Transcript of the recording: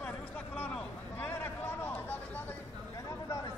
Już na kolano! Nie, na kolano! Ganiamy dalej.